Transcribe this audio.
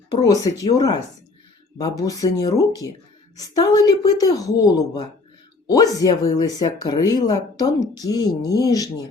Просить Юрась. Бабусині руки стали ліпити голуба. Ось з'явилися крила, тонкі, ніжні.